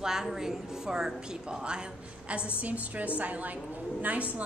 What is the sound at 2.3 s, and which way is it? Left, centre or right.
A woman's voice, right.